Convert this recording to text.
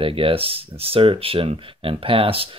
I guess, search and pass.